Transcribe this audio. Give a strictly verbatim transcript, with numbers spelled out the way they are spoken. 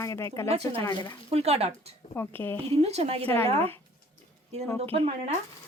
ಚೆನ್ನಾಗಿದೆ, ಕಲರ್ಸು ಚೆನ್ನಾಗಿದೆ. ಪುಲ್ಕಾ dot. Okay. ಇದಿನ್ನೂ ಚೆನ್ನಾಗಿದೆ ಅಲ್ಲ? ಇದನ್ನೊಂದು ಓಪನ್ ಮಾಡೋಣ.